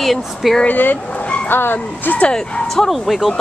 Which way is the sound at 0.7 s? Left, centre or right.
Left.